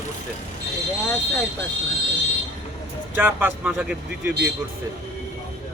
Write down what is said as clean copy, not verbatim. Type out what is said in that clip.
করছেন? এটা 4-5 মাস। 4-5 মাস আগে দ্বিতীয় বিয়ে করছেন।